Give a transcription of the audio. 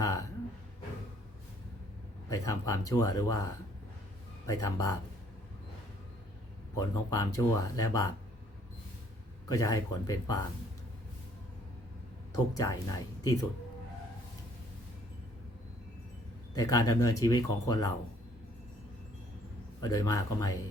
ไปทำความชั่วหรือว่า ไปทำบาป ผลของความชั่วและบาป ก็จะให้ผลเป็นความ ทุกข์ใจในที่สุด แต่การดำเนินชีวิตของคนเรา ก็โดยมากก็ไม่